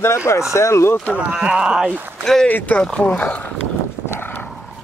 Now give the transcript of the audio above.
Né, parceiro? É louco, mano. Ai. Eita, porra.